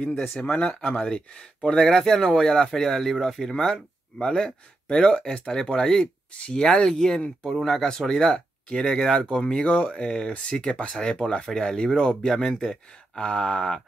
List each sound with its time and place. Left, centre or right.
0.4 s speech: left
0.7 s speech: centre
7.4 s speech: centre; by 13.7 s left